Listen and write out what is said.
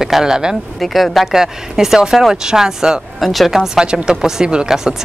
Pe care le avem. Adică dacă ni se oferă o șansă, încercăm să facem tot posibilul ca să